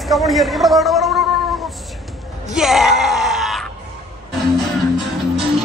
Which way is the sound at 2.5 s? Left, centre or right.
Centre.